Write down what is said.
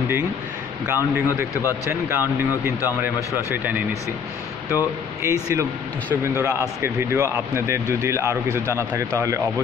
গ্রাউন্ডিংও দেখতে পাচ্ছেন, গ্রাউন্ডিংও কিন্তু আমরা এবার সরাসরি টেনে নিছি। তো এই ছিল দর্শকবৃন্দরা আজকের ভিডিও। আপনাদের যদি আরও কিছু জানা থাকে তাহলে অবশ্যই।